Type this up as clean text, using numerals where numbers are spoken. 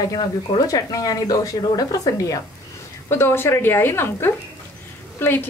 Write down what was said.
നോക്കിക്കോളൂ. ചട്നി ഞാൻ ഈ ദോശയുടെ കൂടെ പ്രസൻറ്റ് ചെയ്യാം. അപ്പോൾ ദോശ റെഡിയായി. നമുക്ക് പ്ലേറ്റിൽ.